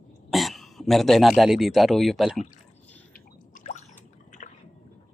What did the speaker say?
Ayan. Meron tayo nadali dito, arroyo pa lang.